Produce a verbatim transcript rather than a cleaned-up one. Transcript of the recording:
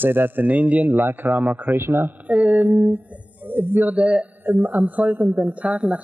Say that an Indian like Ramakrishna ähm, würde ähm, am folgenden Tag nach.